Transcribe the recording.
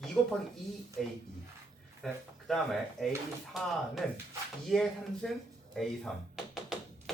2 곱하기 2 A2. 네, 그 다음에 A4는 2의 3승 A3.